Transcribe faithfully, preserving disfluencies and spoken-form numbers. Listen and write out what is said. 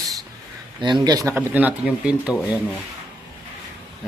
Ayan guys, nakabit na natin yung pinto. Ayan oh.